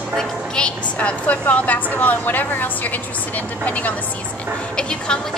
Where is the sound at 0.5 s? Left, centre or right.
Centre.